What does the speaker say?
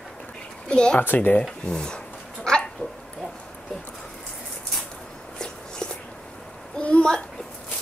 いいで。熱いで。うん。うまい。